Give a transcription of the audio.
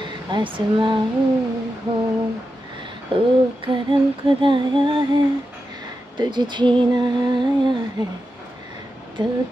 आसमां हो, ओ करम खुदाया है, तुझे जीना आया है तो।